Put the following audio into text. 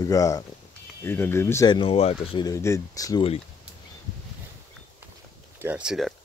Because, you know, they beside no water, so they dead slowly. You can see that.